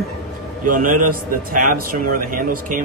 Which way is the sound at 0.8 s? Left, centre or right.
Right.